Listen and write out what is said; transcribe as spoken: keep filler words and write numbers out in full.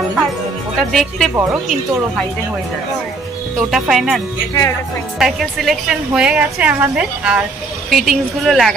ওটা দেখতে বড় কিন্তু ওর হাইটে হয়ে যাচ্ছে। তো ওটা ফাইনাল। হ্যাঁ, ওটা final. Cycle selection হয়ে গেছে আমাদের, আর ফিটিংস গুলো লাগা।